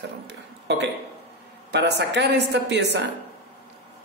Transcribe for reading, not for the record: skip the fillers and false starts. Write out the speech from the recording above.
Se rompió. Ok, para sacar esta pieza.